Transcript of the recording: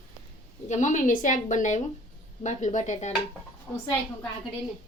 કે મમ્મી, મેં શાક બનાવ્યું બાફેલ બટાટાનું. હું શાક હું કાકડીને.